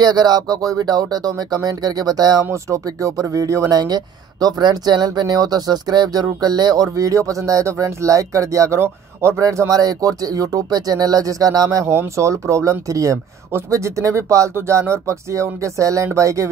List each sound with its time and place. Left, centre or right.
0.0 s speech: right
2.5 s speech: right
3.8 s speech: right
13.5 s speech: right